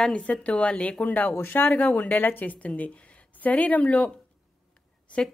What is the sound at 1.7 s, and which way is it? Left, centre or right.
A woman's voice, left.